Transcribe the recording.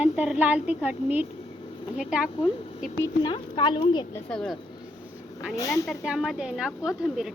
नंतर लाल तिखट, मीठ हे टाकून ते पीठ ना कालवून घेतलं सगळं. आणि नंतर त्यामध्ये ना कोथिंबीर.